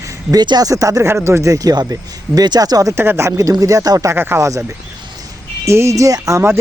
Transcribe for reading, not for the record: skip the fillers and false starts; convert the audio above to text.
বেঁচে আছে তাদের ঘাড়ে দোষ দিয়ে কী হবে? বেঁচে আছে ওদের টাকা ধামকি ধুমকি দেওয়া, তাও টাকা খাওয়া যাবে। এই যে আমাদের।